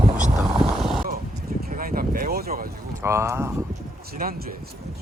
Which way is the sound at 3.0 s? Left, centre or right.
Centre.